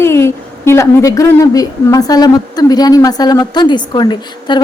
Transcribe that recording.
ఇలా మీ దగ్గర ఉన్న మసాలా మొత్తం, బిర్యానీ మసాలా మొత్తం తీసుకోండి. తర్వాత.